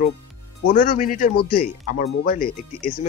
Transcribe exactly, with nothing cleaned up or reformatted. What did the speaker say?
পনেরো মিনিটের মধ্যেই আমার মোবাইলে একটি এস এম।